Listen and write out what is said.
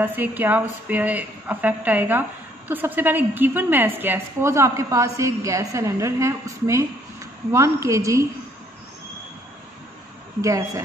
से क्या उस पर अफेक्ट आएगा। तो सबसे पहले गिवन मैस क्या है। सपोज आपके पास एक गैस सिलेंडर है, उसमें 1 kg gas है।